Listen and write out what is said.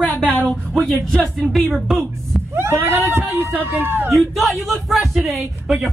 Rap battle with your Justin Bieber boots. But I gotta tell you something. You thought you looked fresh today, but you're